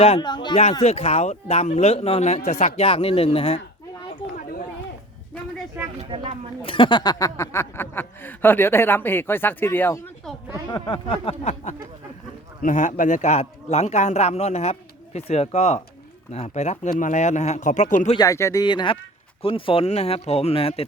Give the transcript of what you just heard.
ย่านเสื้อขาวดำเลอะเนาะนะจะซักยากนิดนึงนะฮะ ยังไม่ได้ซักอีกแต่ลำมัน เดี๋ยวได้รำอีกค่อยซักทีเดียว มันตกเลย นะฮะบรรยากาศหลังการรำเนาะนะครับ พี่เสือก็นะไปรับเงินมาแล้วนะฮะขอบพระคุณผู้ใหญ่ใจดีนะครับ คุณฝนนะครับผมนะติด